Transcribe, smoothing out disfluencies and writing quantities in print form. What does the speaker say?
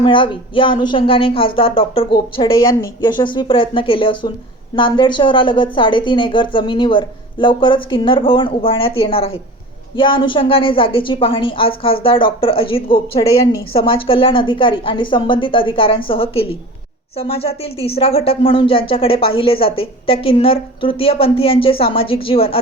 मिळावी या अनुषंगाने खासदार डॉ. गोपछडे यांनी यशस्वी प्रयत्न केले असून नांदेड शहरालगत 3.5 एकर जमिनीवर लवकरच किन्नर भवन उभारण्यात येणार आहे. या अनुषंगाने जागेची पाहणी आज खासदार डॉ. अजित गोपछडे यांनी समाज कल्याण अधिकारी आणि संबंधित अधिकाऱ्यांसह केली. समाजातील तिसरा घटक म्हणून ज्यांच्याकडे पाहिले जाते त्या किन्नर, तृतीयपंथीयांचे सामाजिक जीवन.